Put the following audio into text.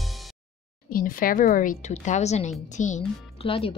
In February 2019, Claudia.